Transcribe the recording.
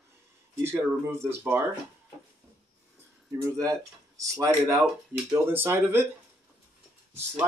You just got to remove this bar. You remove that, slide it out, you build inside of it, slide.